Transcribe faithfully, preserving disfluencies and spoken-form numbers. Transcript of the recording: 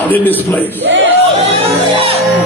In this place.